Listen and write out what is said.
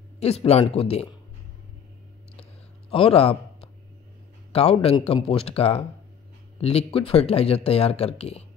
इस प्लांट को दें। और आप काव डंग कंपोस्ट का लिक्विड फर्टिलाइज़र तैयार करके।